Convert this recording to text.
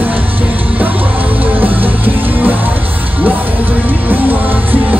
Whatever you want to.